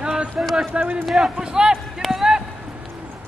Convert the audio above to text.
No, stay with him now. Push left, get it left.